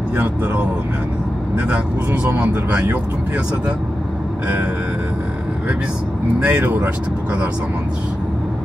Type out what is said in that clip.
Yanıtları alalım yani. Neden? Uzun zamandır ben yoktum piyasada. Ve biz neyle uğraştık bu kadar zamandır?